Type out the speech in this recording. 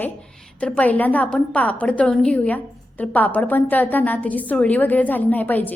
तर पहिल्यांदा आपण पापड तळून घेऊया. तर पापड पण तळताना त्याची सुरळी वगैरे झाली नाही पाहिजे.